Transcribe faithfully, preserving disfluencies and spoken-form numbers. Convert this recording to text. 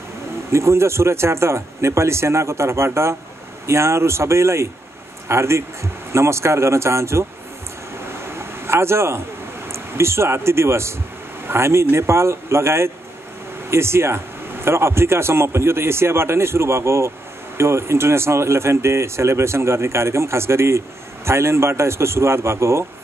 निकुञ्ज सुरक्षार्थ नेपाली सेनाको तर्फबाट यहाँहरू सबैलाई हार्दिक नमस्कार गर्न चाहन्छु। आज विश्व हात्ती दिवस। हामी नेपाल लगायत एसिया र अफ्रिकासम्म पनि, यो त एसियाबाट नै सुरु भएको हो यो international elephant day celebration गर्ने कार्यक्रम, खास गरी थाइल्यान्डबाट यसको सुरुवात भएको हो।